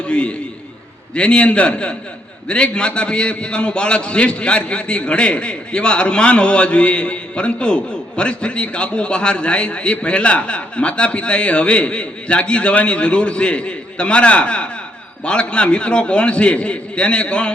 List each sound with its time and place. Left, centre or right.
0.0 s a man's voice: centre